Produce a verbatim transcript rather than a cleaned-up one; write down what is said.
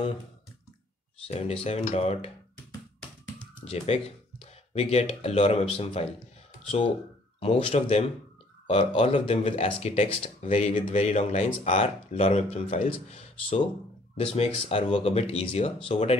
seventy-seven dot jpeg, we get a lorem ipsum file. So most of them, or all of them with ASCII text very with very long lines, are lorem ipsum files. So this makes our work a bit easier. So what I